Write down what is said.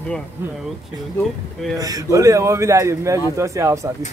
Do am. Okay, okay. Yeah. Only your mommy like the mess, you talk say I have certificate.